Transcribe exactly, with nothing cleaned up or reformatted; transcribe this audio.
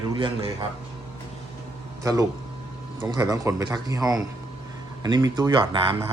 รู้เรื่องเลยครับ สรุป สงสัยต้องขนไปซักที่ห้อง อันนี้มีตู้หยอดน้ำนะครับ